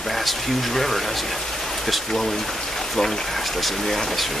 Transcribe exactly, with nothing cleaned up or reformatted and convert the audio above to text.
Vast, huge river, doesn't it? Just flowing, flowing past us in the atmosphere.